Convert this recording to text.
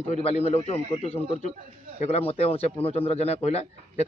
ତୁ ଏଠି ବାଲି ମେଲଉଛୁ, ଅମୁକ କରୁଛୁ, ସମୁକ କରୁଛୁ। ସେ କହିଲା ମୋତେ, ସେ ପୂର୍ଣ୍ଣଚନ୍ଦ୍ର ଜେନା କହିଲା ଯେ।